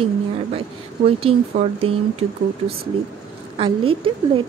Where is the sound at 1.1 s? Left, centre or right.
Right.